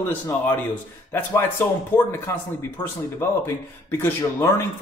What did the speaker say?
Listen to audios. That's why it's so important to constantly be personally developing, because you're learning.